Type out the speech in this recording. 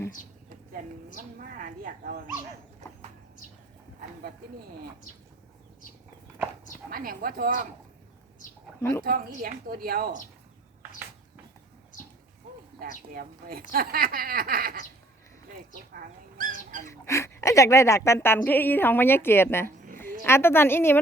จันมันมาเรียกเอานั่นน่ะ อันบัดที่นี่ มันแห่งบ่ทอง มันท้องอีเหลียงตัวเดียว โอ้ยดากแหลมไป เลยกกหางง่ายๆอัน อันจากได้ดักตันๆคืออีทองพญาเกตนะ อ่ะตันๆอีนี่มัน